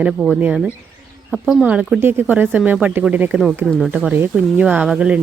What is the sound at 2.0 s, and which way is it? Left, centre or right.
Speech, right.